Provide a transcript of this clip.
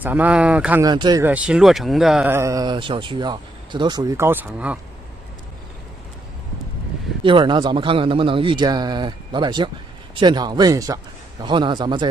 咱们看看这个新落成的小区啊，这都属于高层啊。一会儿呢，咱们看看能不能遇见老百姓，现场问一下，然后呢，咱们再。